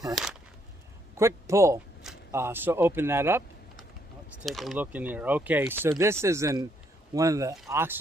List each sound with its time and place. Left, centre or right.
0.1 s speech: centre